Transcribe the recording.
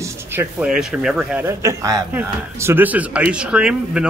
Chick-fil-A ice cream. You ever had it? I have not. So this is ice cream, vanilla.